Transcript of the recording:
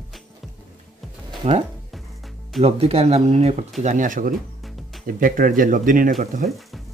আমরা লব্ধি কারেন্ট আমরা নির্ণয় করতে তো জানি আশা করি, এই ভেক্টরের যে লব্ধি নির্ণয় করতে হয়।